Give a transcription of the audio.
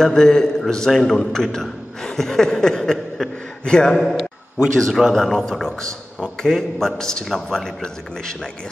Igathe resigned on Twitter. Yeah, which is rather unorthodox, okay, but still a valid resignation, I guess.